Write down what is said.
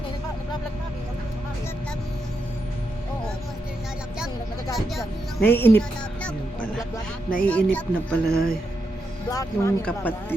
Nagbablog mami. Mami. Oo. Kasi nagagalit yan. Naiinip. Yun pala. Naiinip na pala yung kapatid.